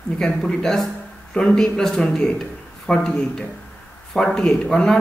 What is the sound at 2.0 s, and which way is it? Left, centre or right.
A man's voice, centre.